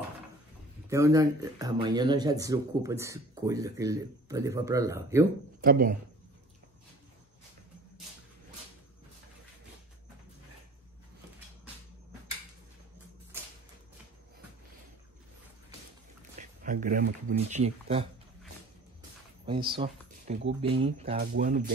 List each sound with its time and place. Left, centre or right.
0.8 s speech: centre
5.6 s speech: right
16.3 s speech: right
19.4 s speech: centre